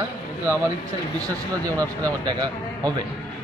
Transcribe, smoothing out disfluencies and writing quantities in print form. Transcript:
কিন্তু আমার ইচ্ছা বিশ্বাস ছিল যে ওনার সাথে আমার দেখা হবে।